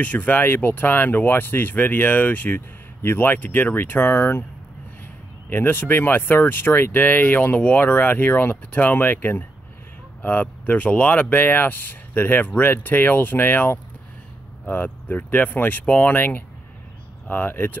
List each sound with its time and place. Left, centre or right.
0.0 s speech: left
5.5 s speech: left